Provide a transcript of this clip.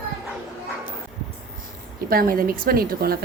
இப்போ நம்ம இதை மிக்ஸ் பண்ணிகிட்ருக்கோம்ல.